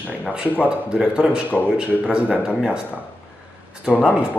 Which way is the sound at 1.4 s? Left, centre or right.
Left.